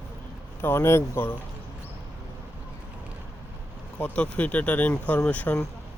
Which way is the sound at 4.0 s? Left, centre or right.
Left.